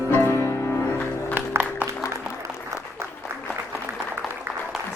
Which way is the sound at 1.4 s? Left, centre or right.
Right.